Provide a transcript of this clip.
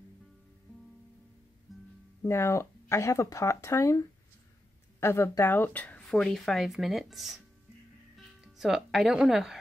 Now, I have a pot time of about 45 minutes, so I don't want to